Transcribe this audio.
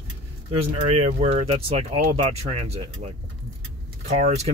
There's an area where that's like all about transit, like cars can